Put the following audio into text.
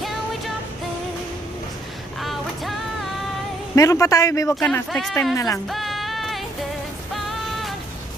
Meron pa tayo, babe. Huwag ka na. Next time na lang.